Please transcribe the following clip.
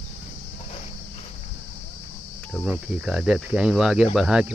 लोगों की एक आदत कहीं वो आगे बढ़ा के।